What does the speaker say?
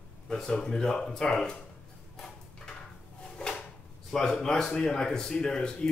Let's open it up entirely. Slice it nicely, and I can see there is